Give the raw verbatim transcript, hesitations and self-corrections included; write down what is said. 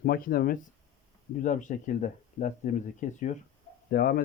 Makinemiz güzel bir şekilde lastiğimizi kesiyor. Devam.